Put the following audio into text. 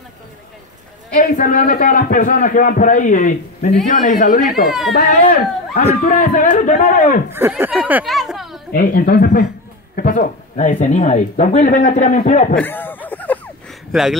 Ey, saludando a todas las personas que van por ahí, ey. Bendiciones y saluditos. ¡Que vaya bien! ¡Aventura de SB, los llamamos! Ey, entonces pues, ¿qué pasó? Nadie se anima ahí. Don Will, venga a tirarme un piropo. La.